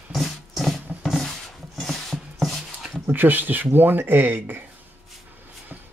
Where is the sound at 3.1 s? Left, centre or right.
Right.